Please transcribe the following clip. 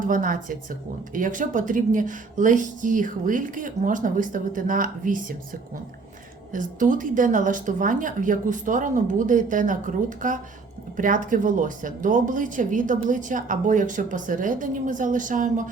12 секунд. Якщо потрібні легкі хвильки, можна виставити на 8 секунд. Тут йде налаштування, в яку сторону буде йти накрутка прядки волосся: до обличчя, від обличчя, або якщо посередині ми залишаємо,